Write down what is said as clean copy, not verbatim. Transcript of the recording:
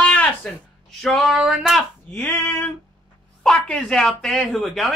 And sure enough, you fuckers out there who are going